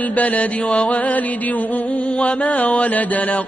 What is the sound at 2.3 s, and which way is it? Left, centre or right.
Mantra, left.